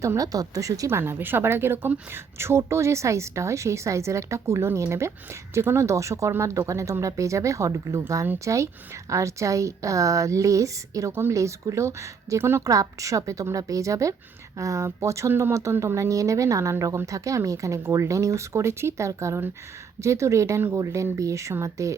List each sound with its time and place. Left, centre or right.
0.0 s speech: right
11.1 s speech: right
11.3 s speech: right
12.6 s speech: right
15.3 s speech: right
15.8 s speech: right
20.6 s speech: right
20.8 s speech: right